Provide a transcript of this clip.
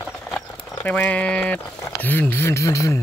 Memet.